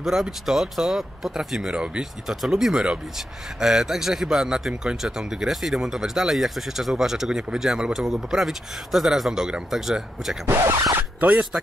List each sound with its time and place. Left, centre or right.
0.0 s a man's voice: centre
10.6 s speech: right
11.0 s speech: right